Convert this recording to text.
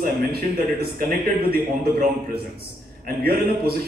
I mentioned that it is connected with the on-the-ground presence, and we are in a position.